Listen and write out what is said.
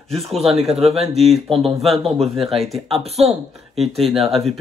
Jusqu'aux années 90, pendant 20 ans, Bouteflika a été absent, avait